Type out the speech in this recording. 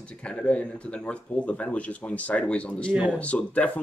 Into Canada and into the North Pole, the van was just going sideways on the snow. So definitely.